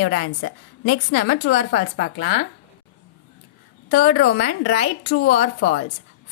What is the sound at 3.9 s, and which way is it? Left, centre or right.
A woman's voice, left.